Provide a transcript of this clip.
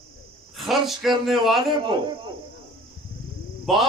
खर्च करने वाले को।